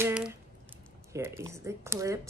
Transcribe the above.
Here is the clips.